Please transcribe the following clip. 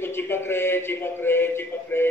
को चिपक रहे, चिपक रहे, चिपक रहे।